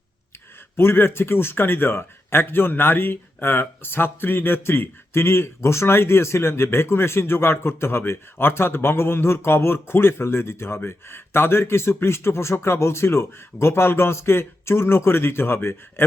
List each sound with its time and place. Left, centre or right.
0.8 s a man's voice: left